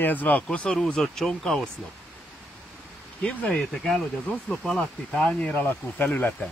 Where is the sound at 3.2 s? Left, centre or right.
Centre.